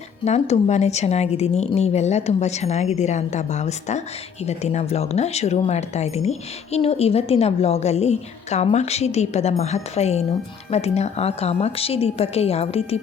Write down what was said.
ನಾನು ತುಂಬಾ ಚೆನ್ನಾಗಿದ್ದೀನಿ, ನೀವೆಲ್ಲ ತುಂಬ ಚೆನ್ನಾಗಿದ್ದೀರಾ ಅಂತ ಭಾವಿಸ್ತಾ ಇವತ್ತಿನ ವ್ಲಾಗ್ನ ಶುರು ಮಾಡ್ತಾ ಇದ್ದೀನಿ. ಇನ್ನು ಇವತ್ತಿನ ವ್ಲಾಗಲ್ಲಿ ಕಾಮಾಕ್ಷಿ ದೀಪದ ಮಹತ್ವ ಏನು, ಮತ್ತಿನ್ನು ಆ ಕಾಮಾಕ್ಷಿ ದೀಪಕ್ಕೆ ಯಾವ ರೀತಿ